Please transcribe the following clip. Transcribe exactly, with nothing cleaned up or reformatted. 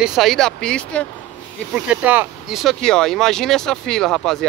Sair da pista e porque tá isso aqui, ó. Imagina essa fila, rapaziada.